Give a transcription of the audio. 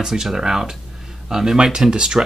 Each other out. It might tend to stretch.